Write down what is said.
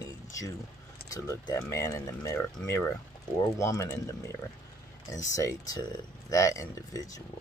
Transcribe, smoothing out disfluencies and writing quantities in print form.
Need you to look that man in the mirror or woman in the mirror and say to that individual,